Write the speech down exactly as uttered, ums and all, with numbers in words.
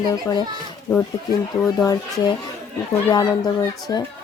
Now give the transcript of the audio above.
করে লোট কিন্তু ধরছে, খুবই আনন্দ করছে।